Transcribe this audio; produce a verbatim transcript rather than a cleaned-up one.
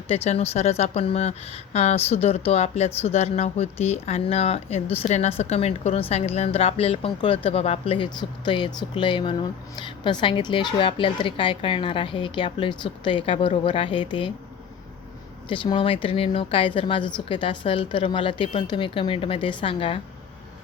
त्याच्यानुसारच आपण मग सुधारतो, आपल्यात सुधारणा होती. आणि दुसऱ्यांना असं कमेंट करून सांगितल्यानंतर आपल्याला पण कळतं बाबा आपलं हे चुकतं आहे, चुकलं आहे म्हणून. पण सांगितल्याशिवाय आपल्याला तरी काय कळणार आहे की आपलं हे चुकतं आहे का बरोबर आहे ते. त्याच्यामुळं मैत्रिणींनो, काय जर माझं चुकत असेल तर मला ते पण तुम्ही कमेंटमध्ये सांगा.